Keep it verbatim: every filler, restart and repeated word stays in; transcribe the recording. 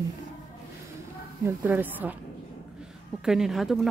ديال الدراري الصغار. وكاينين هادو.